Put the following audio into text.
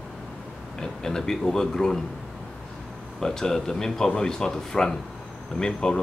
and a bit overgrown. But the main problem is not the front. The main problem